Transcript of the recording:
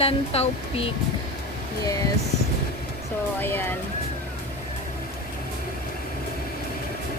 Lantau Peak. Yes. So, ayan.